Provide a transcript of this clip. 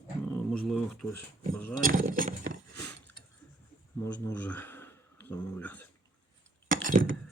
Ну, можливо, хтось бажає. Можна вже замовляти.